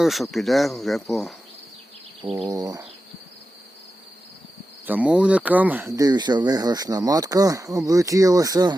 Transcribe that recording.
Що піде вже по замовникам. Дивлюся, виграшна матка облетілася.